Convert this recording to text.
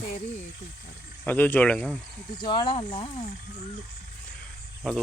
ಸೇರಿ ಕುಯ್ತಾರೆ. ಅದು ಜೋಳನಾ? ಇದು ಜೋಳ ಅಲ್ಲ, ಎಳ್ಳು. ಅದು.